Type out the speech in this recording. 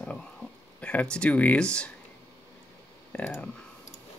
So all I have to do is